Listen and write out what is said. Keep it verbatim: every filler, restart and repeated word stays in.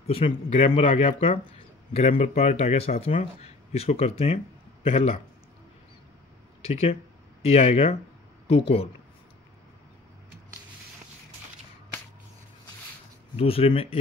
उसमें ग्रामर आ गया आपका, ग्रामर पार्ट आ गया सातवां, इसको करते हैं पहला, ठीक है। ये आएगा टू कॉल, दूसरे में।